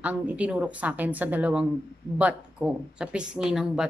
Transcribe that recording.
Ang itinurok sa akin sa dalawang butt ko, sa pisngi ng butt.